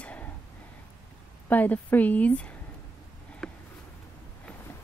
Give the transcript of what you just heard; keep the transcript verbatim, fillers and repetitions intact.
By the freeze.